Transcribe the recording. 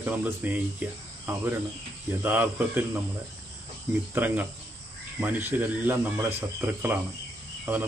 നമ്മൾ സ്നേഹിക്കുക. അവരാണ് യഥാർത്ഥത്തിൽ നമ്മുടെ മിത്രങ്ങൾ. മനുഷ്യരെല്ലാം നമ്മുടെ ശത്രുക്കളാണ്. അതാണ്.